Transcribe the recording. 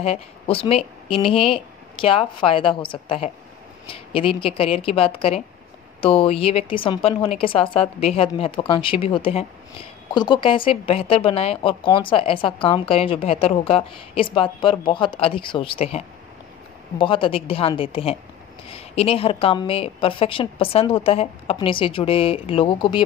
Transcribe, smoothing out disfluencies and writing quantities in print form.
है उसमें इन्हें क्या फ़ायदा हो सकता है। यदि इनके करियर की बात करें तो ये व्यक्ति संपन्न होने के साथ साथ बेहद महत्वाकांक्षी भी होते हैं। खुद को कैसे बेहतर बनाएं और कौन सा ऐसा काम करें जो बेहतर होगा, इस बात पर बहुत अधिक सोचते हैं, बहुत अधिक ध्यान देते हैं। इन्हें हर काम में परफेक्शन पसंद होता है। अपने से जुड़े लोगों को भी।